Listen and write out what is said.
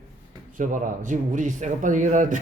저 봐라. 지금 우리 쇠가 빠지게 하는데.